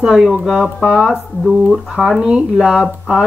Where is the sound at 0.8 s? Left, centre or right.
Centre.